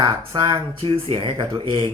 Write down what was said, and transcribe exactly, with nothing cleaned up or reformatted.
ากสร้างชื่อเสียงให้กับตัวเอง